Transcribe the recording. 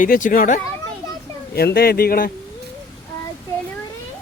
എഴുതി വെച്ചിക്കണ അവിടെ? എന്താ എഴുതിക്കണേ? ചെലൂര്.